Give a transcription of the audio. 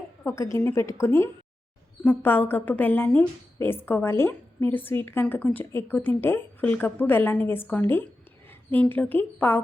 ఒక గిన్నె పెట్టుకుని 3/4 కప్పు బెల్లాన్ని వేసుకోవాలి. మీరు స్వీట్ కనుక కొంచెం ఎక్కువ తింటే ఫుల్ కప్పు బెల్లాన్ని వేసుకోండి. దీంట్లోకి పావు